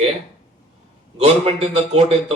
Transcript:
Government ಇಂದ ಕೋಟೆ ಅಂತ.